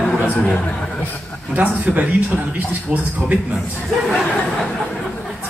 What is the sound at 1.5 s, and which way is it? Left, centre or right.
A man's voice, right.